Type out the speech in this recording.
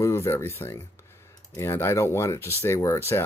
Move everything. And I don't want it to stay where it's at.